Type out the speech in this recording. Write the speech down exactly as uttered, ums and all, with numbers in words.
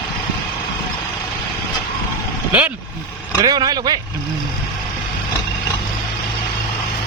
เดิน เร็วหน่อยลูกเว้ย